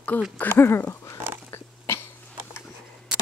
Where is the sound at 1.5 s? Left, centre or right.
Left.